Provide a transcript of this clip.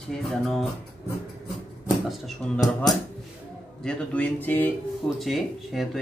যেন কাজটা সুন্দর হয়। যেহেতু 2 ইঞ্চি কুচি, সেহেতু।